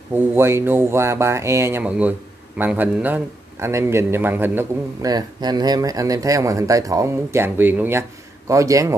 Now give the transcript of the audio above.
Huawei Nova 3e nha mọi người. Màn hình nó, anh em nhìn màn hình nó cũng đây, anh em thấy không, màn hình tay thỏ muốn tràn viền luôn nha. Có dán.